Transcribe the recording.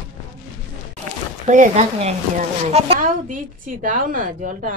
দাও, দিচ্ছি, দাও না জলটা।